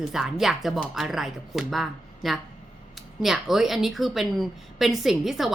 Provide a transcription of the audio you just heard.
สื่อสารอยากจะบอกอะไรกับคุณบ้างนะ เนี่ยเอ้ย อันนี้คือเป็นสิ่งที่สว